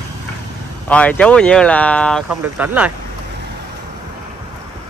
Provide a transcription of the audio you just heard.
Rồi chú như là không được tỉnh rồi.